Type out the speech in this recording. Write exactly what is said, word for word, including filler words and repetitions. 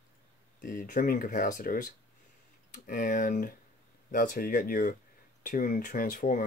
the trimming capacitors, and that's how you get your tuned transformer.